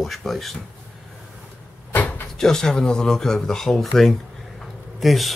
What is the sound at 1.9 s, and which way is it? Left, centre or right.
Vehicle, left.